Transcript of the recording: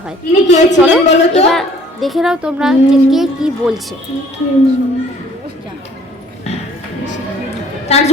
হয়। তিনি কে ছিলেন বলো তো? এবার দেখে নাও তোমরা যে কে কি বলছে। তার।